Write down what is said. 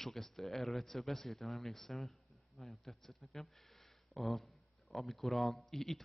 Sok ezt erről egyszer beszéltem, emlékszem, nagyon tetszett nekem. Amikor itt